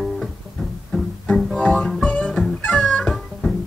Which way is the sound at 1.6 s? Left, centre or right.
Left.